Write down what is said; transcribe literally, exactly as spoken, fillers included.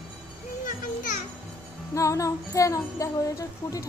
নাও নাও, খেয়ে নাও। দেখো এটা ফুটি।